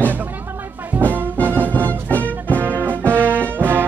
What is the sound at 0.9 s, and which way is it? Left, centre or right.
Music, right.